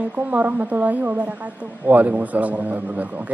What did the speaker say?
Assalamualaikum warahmatullahi wabarakatuh. Waalaikumsalam warahmatullahi wabarakatuh. Oke.